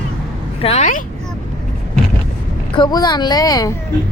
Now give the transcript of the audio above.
काय खबूज आणलंय?